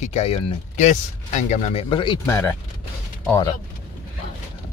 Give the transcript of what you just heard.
Ki kell jönnünk. Kész, engem nem ér. Most itt merre? Arra.